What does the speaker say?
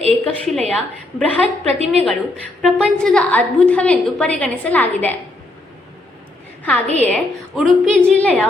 ಏಕಶಿಲೆಯ ಬೃಹತ್ ಪ್ರತಿಮೆಗಳು ಪ್ರಪಂಚದ ಅದ್ಭುತವೆಂದು ಪರಿಗಣಿಸಲಾಗಿದೆ. ಹಾಗೆಯೇ ಉಡುಪಿ ಜಿಲ್ಲೆಯ.